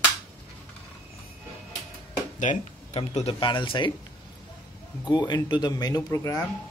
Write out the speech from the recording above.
Then come to the panel side, go into the menu program.